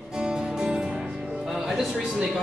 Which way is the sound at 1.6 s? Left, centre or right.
Centre.